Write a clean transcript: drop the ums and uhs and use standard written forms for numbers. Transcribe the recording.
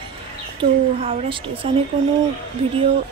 তো হাওড়া স্টেশনে কোনো ভিডিও।